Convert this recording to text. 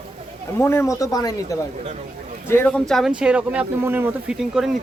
আর মনের মতো বানিয়ে নিতে পারবেন, যেরকম চাবেন সেই রকমই আপনি মনের মতো ফিটিং করে নিতে।